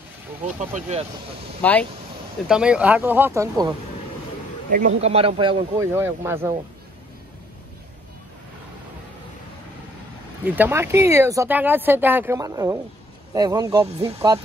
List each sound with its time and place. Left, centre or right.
0.6 s speech: right
1.6 s speech: centre
4.6 s speech: right; by 6.5 s centre
10.4 s speech: centre